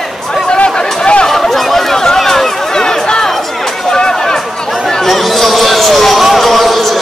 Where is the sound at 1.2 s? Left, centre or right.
Centre.